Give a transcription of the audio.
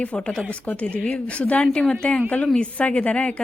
Photo ತೆಗೆಸ್ಕೋತಿದ್ದೀವಿ. Sudha aunty ಮತ್ತು uncle miss ಆಗಿದ್ದಾರೆ. ಯಾಕಂದರೆ.